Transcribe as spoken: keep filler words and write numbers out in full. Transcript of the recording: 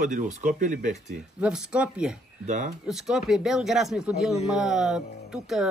Ходили в Скопие ли бехте? В Скопие. Да. В Скопие, Белград сме ходили, ма тук.